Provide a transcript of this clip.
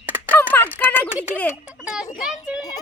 அம்மா அக்கானா குடிக்குது.